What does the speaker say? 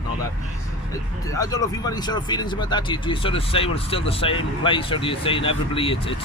And all that. I don't know if you've any sort of feelings about that. Do you sort of say, well, it's still the same place, or do you say inevitably it's